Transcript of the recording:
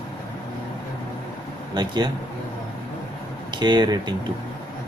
Like a K rating 2.